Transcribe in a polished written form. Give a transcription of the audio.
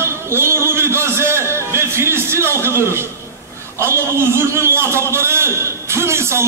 Onurlu bir Gazze ve Filistin halkıdır. Ama bu zulmün muhatapları tüm insanlar.